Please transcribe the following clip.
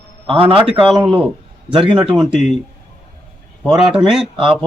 ఆనాటి కాలంలో జరిగినటువంటి పోరాటమే. ఆ.